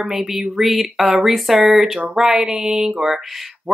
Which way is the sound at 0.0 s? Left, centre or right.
Centre.